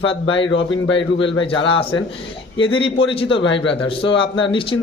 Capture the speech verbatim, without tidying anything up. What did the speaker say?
রিফাত ভাই, রবিন ভাই, রুবেল ভাই যারা আছেন, এদেরই পরিচিত ভাই ব্রাদার। সো আপনার নিশ্চিন্ত।